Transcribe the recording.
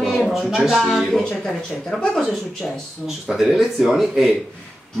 Nuovi mandati, eccetera, eccetera. Poi cosa è successo? Ci sono state le elezioni e